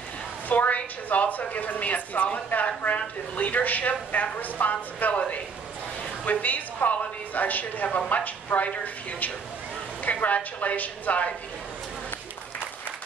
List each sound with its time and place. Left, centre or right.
0.5 s a woman's voice: left
6.4 s a woman's voice: left